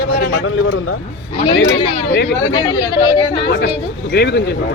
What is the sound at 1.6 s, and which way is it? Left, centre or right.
Speech, left.